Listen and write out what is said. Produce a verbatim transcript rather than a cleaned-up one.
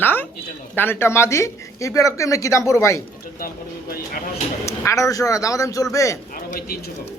না? এটা নর। ডানেরটা মাদি। এই পেয়ারা কেমনি কি দাম পড়বে ভাই? এটার দাম পড়বে ভাই আঠারোশো টাকা। আঠারোশো টাকা। দাম দাম চলবে? আরো ভাই তিনশো কম।